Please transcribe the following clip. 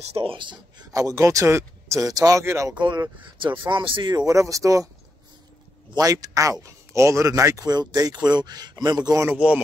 Stores. I would go to the Target, I would go to the pharmacy or whatever store, wiped out all of the NyQuil, DayQuil. I remember going to Walmart.